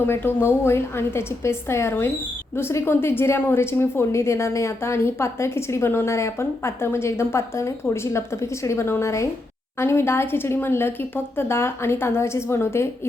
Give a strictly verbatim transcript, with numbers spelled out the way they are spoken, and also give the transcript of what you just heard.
Tomato मऊ होईल आणि त्याची पेस्ट तयार होईल. दुसरी कोणती जिऱ्या मोहरीची मी फोडणी देणार नाही आता. आणि ही पातळ खिचडी बनवणार आहे आपण. पातळ म्हणजे एकदम पातळ नाही, थोडीशी लपतपी खिचडी बनवणार आहे. आणि मी डाळ खिचडी म्हणलं की फक्त डाळ आणि तांदळाचीच बनवते.